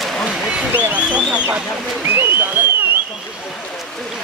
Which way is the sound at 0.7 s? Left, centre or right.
Right.